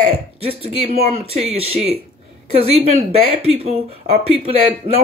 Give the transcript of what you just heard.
Just to get more material shit. Because even bad people are people that know